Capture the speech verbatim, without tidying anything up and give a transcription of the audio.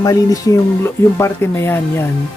Malinis nyo yung, yung parte na yan, yan.